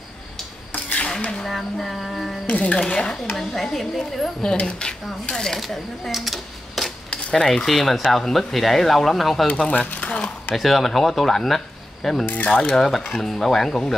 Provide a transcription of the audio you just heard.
Tại mình làm đĩa thì mình phải thêm tí nước, còn không thôi để tự nó tan. Cái này khi mình xào thành mứt thì để lâu lắm nó không hư phải không ạ? Không. Ngày xưa mình không có tủ lạnh á, cái mình bỏ vô cái bịch mình bảo quản cũng được.